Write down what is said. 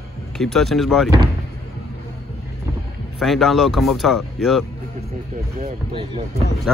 Keep touching his body. Feint down low, come up top. Yep.